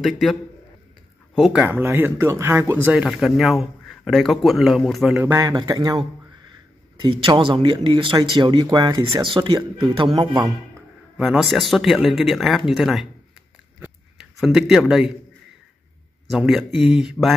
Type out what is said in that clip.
Tích tiếp. Hỗ cảm là hiện tượng hai cuộn dây đặt gần nhau. Ở đây có cuộn L1 và L3 đặt cạnh nhau. Thì cho dòng điện đi xoay chiều đi qua thì sẽ xuất hiện từ thông móc vòng và nó sẽ xuất hiện lên cái điện áp như thế này. Phân tích tiếp ở đây, dòng điện I3.